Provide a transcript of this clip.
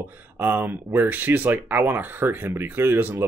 Where she's like, I want to hurt him, but he clearly doesn't love